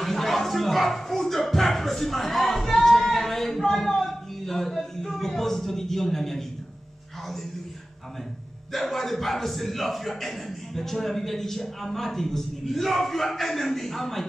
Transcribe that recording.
Until God put the purpose in my heart. E cercare il proposito di Dio nella mia vita. Hallelujah. Amen. That's why the Bible says, "Love your enemy." Perciò la Bibbia dice: amate i vostri nemici. Love your enemy. Ama i